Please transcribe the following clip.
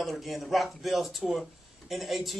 Again, the Rock the Bells Tour in the ATL.